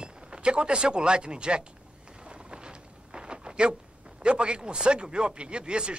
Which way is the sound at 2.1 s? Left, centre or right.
Right.